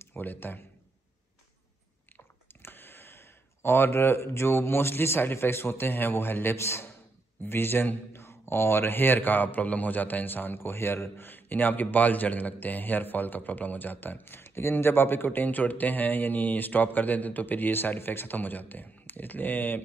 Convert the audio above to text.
वो लेता है। और जो mostly side effects होते हैं वो है लिप्स, विजन और हेयर का प्रॉब्लम हो जाता है इंसान को। हेयर यानी आपके बाल झड़ने लगते हैं, हेयर फॉल का प्रॉब्लम हो जाता है। लेकिन जब आप एक्यूटेन छोड़ते हैं यानी स्टॉप कर देते हैं तो फिर ये साइड इफ़ेक्ट्स ख़त्म हो जाते हैं। इसलिए।